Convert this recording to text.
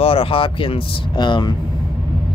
Bought a Hopkins.